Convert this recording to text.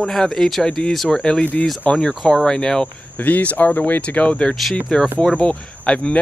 Have HIDs or LEDs on your car right now, these are the way to go. They're cheap, they're affordable. I've never